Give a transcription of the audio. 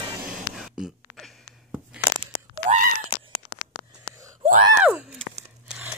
Wow!